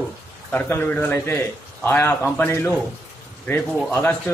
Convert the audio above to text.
Circular విడుదలైతే ఆయా కంపెనీలు రేపు ఆగస్టు.